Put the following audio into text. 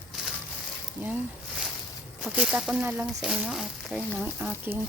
Yan. Pakita ko na lang sa inyo after ng aking